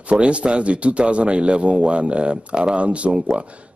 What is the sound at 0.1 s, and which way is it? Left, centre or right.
Speech, right.